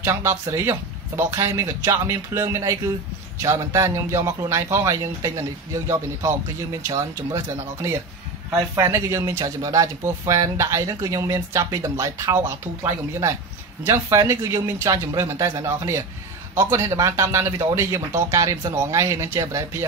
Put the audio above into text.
ចង់10ស៊េរីសបកខេះមានកញ្ចក់មានភ្លើងមានអីគឺច្រើនមែនតើខ្ញុំយកមកខ្លួនឯងផងហើយយើងទិញនៅនេះយើងយកពីនេះផងគឺយើងមានច្រើនជម្រើសសម្រាប់អ្នកនរគ្នាហើយ fan នេះគឺយើងមានច្រើនជម្រើសដែរចំពោះ fan ដាក់អីហ្នឹងគឺខ្ញុំមានចាប់ពីតម្លៃថោកអាធូរថ្លៃក៏មានដែរអញ្ចឹង fan នេះគឺយើងមានច្រើនជម្រើសមែនតើសម្រាប់អ្នកនរគ្នាអរគុណដែលបានតាមដាននៅវីដេអូនេះយើងបន្តការរៀបសិនរាល់ថ្ងៃហើយនឹងជាប្រែ។